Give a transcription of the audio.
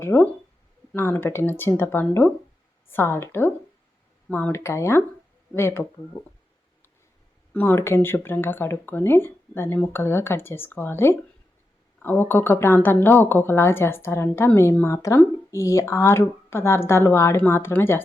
నానబెట్టిన చింతపండు, సాల్ట్, మామిడికాయ, వేప పువ్వు. మామిడికాయని శుభ్రంగా కడుక్కొని దాన్ని ముక్కలుగా కట్ చేసుకోవాలి. ఒక్కొక్క ప్రాంతంలో ఒక్కొక్కలాగా చేస్తారంట. మేము మాత్రం ఈ 6 పదార్థాలు వాడి మాత్రమే చేస్తాం.